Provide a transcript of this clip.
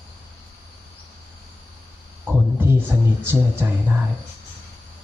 คนที่สนิทเชื่อใจได้